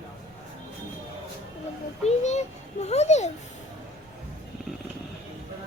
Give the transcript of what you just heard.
Mahadev.